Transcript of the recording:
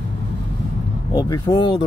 Well, before the